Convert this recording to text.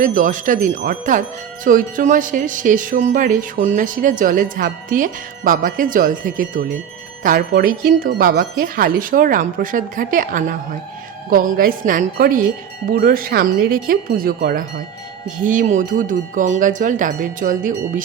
10টা দিন অর্থাৎ চৈত্র মাসের শেষ সোমবারে সন্ন্যাসীরা জলে ঝাঁপ দিয়ে বাবাকে জল থেকে তোলেন। তারপরেই কিন্তু বাবাকে হালিশহর রামপ্রসাদ ঘাটে আনা হয়। গঙ্গায় স্নান করিয়ে বুড়োর সামনে রেখে পুজো করা হয়। ঘি, মধু, দুধ, গঙ্গা জল, ডাবের জল দিয়ে।